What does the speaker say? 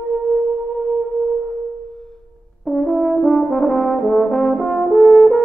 (no speech)